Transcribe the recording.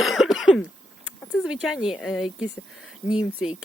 Це звичайні якісь німці, які.